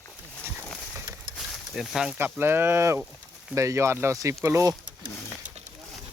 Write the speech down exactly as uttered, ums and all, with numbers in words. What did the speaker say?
เดินทางกลับแล้ว ได้ยอดแล้วสิบกิโล